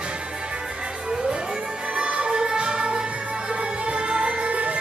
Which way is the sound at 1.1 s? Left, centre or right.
Right.